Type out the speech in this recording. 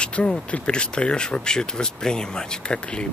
Что ты перестаешь вообще это воспринимать как-либо.